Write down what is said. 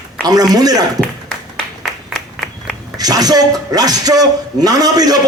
আমরা মনে রাখব, শাসক রাষ্ট্র নানাবিধ।